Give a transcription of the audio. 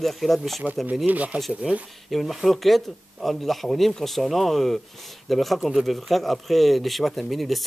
Il y a une mahloket l'Acharonim concernant la bracha qu'on devait faire après les Shivat Aminim, les